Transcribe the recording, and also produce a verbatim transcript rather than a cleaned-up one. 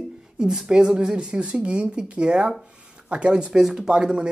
e despesa do exercício seguinte, que é aquela despesa que tu paga de maneira